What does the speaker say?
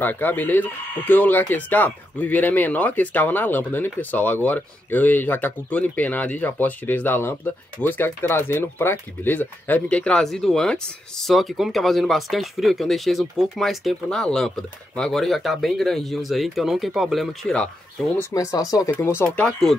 Pra cá, beleza? Porque o lugar que está, o viveiro é menor que estava na lâmpada, né, pessoal? Agora, eu já tá com todo empenado e já posso tirar isso da lâmpada. Vou estar trazendo pra aqui, beleza? É porque trazido antes, só que como tá fazendo bastante frio, que eu deixei um pouco mais tempo na lâmpada. Mas agora já tá bem grandinhos aí, então não tem problema tirar. Então vamos começar a soltar, que eu vou soltar tudo.